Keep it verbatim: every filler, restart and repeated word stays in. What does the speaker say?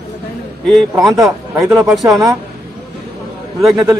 ఈ ప్రాంత రైతుల పక్షాన కృతజ్ఞతలు.